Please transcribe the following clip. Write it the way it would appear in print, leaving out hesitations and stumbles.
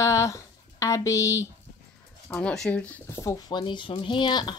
Abby, I'm not sure who the fourth one is from here. I